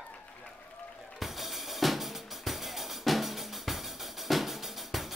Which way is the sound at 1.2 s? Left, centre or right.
Centre.